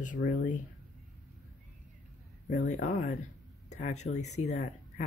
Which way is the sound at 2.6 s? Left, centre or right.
Left.